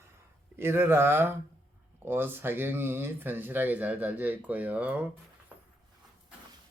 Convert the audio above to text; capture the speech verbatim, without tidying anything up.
일어라 꽃 사경이 튼실하게 잘 달려 있고요.